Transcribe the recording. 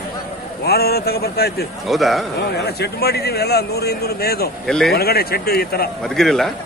ವಾರ ವಾರ ತಗೋ ಬರ್ತಾ ಇದ್ದೀವಿ. ಹೌದಾ? ಎಲ್ಲ ಶೆಡ್ ಮಾಡಿದೀವಿ, ಎಲ್ಲ 100-200 ಮೇದು. ಎಲ್ಲಿ? ಒಳಗಡೆ ಶೆಡ್ ಈ ತರ. ಮಧುಗಿರಿಲ್ಲ?